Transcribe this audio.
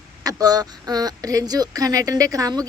അപ്പോൾ രഞ്ജു കണ്ണേട്ടന്റെ കാമുകി.